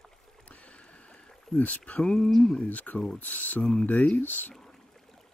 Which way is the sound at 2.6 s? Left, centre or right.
Left.